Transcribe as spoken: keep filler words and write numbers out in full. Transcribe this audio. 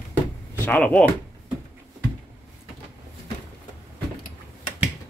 Sab lawm.